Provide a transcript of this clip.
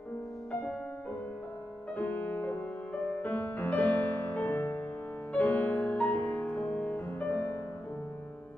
(no speech)